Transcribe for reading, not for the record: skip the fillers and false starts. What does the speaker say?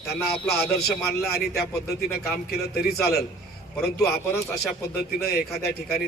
त्यांना आपला आदर्श मानलं आणि त्या पद्धतीनं काम केलं तरी चालेल, परंतु आपणच अशा पद्धतीनं एखाद्या ठिकाणी.